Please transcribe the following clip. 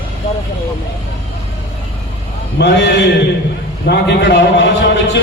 మరి నాకు ఇక్కడ అవకాశం ఇచ్చి.